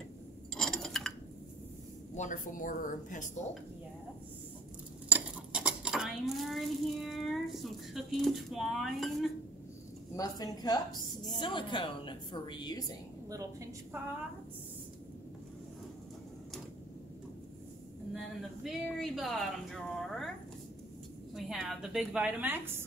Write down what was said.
Wonderful mortar and pestle. Yes. Timer in here, some cooking twine. Muffin cups, Yeah. Silicone for reusing. Little pinch pots. And then in the very bottom drawer, we have the big Vitamix.